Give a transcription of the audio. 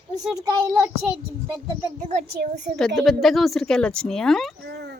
ఉసిరికాయలు వచ్చాయి, పెద్ద పెద్దగా వచ్చాయి. పెద్ద పెద్దగా ఉసిరికాయలు వచ్చినాయా?